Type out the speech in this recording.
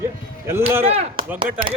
ಎಲ್ಲರೂ ಒಗ್ಗಟ್ಟಾಗಿ.